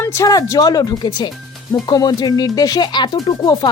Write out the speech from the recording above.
ছাড়া জলও ঢুকেছে। মুখ্যমন্ত্রীর নির্দেশে এতটুকুও।